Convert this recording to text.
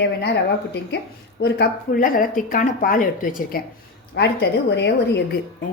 தேவைன்னா ரவா புட்டிங்க்கு ஒரு கப் ஃபுல்லாக நல்லா திக்கான பால் எடுத்து வச்சுருக்கேன். அடுத்தது ஒரே ஒரு எக்கு.